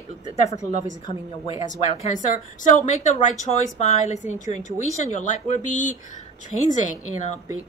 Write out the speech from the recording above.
Definitely love is coming your way as well, Cancer. So make the right choice by listening to your intuition. Your life will be changing in a big